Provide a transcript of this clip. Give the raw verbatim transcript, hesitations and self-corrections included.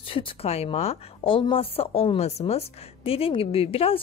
Süt kaymağı olmazsa olmazımız. Dediğim gibi biraz